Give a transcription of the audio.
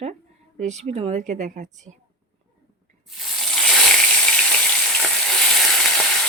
Recipe তোমাদেরকে দেখাচ্ছি।